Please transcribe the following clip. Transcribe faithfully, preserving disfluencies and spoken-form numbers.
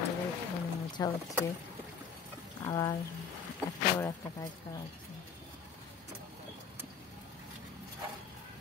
একটুখানি মোছা হচ্ছে, আবার একটা পর একটা কাজ করা হচ্ছে।